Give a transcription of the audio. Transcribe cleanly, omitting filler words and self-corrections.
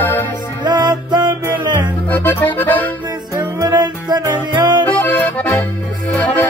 Qué ciudad tan violenta, donde se enfrentan a diario.